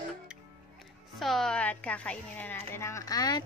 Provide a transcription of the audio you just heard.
So, at kakainin na natin ang